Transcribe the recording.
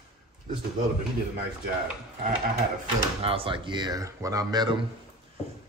This developer, he did a nice job. I had a feeling. I was like, yeah, when I met him,